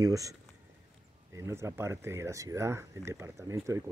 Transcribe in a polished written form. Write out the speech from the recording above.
En otra parte de la ciudad, del departamento de